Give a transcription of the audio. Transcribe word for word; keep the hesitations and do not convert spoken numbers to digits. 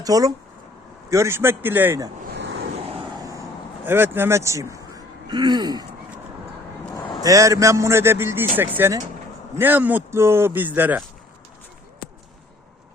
Olun. Görüşmek dileğiyle. Evet Mehmetciğim. Eğer memnun edebildiysek seni ne mutlu bizlere.